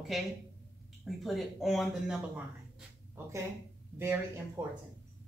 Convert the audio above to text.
Okay? We put it on the number line. Okay? Very important.